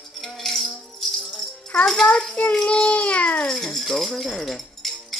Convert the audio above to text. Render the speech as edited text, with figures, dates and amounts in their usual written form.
How about the Nina? Go over there then.